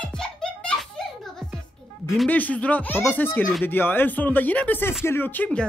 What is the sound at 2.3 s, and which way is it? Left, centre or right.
Speech, left.